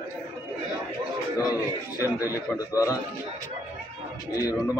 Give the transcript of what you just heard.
ఈరోజు CM relief fund ద్వారా ఈ రెండు.